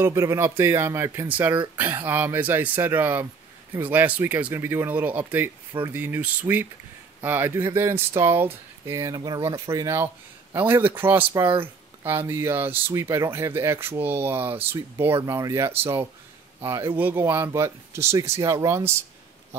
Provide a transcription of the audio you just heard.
Little bit of an update on my pinsetter. As I said, I think it was last week, I was going to be doing a little update for the new sweep. I do have that installed, and I'm going to run it for you now. I only have the crossbar on the sweep. I don't have the actual sweep board mounted yet, so it will go on, but just so you can see how it runs.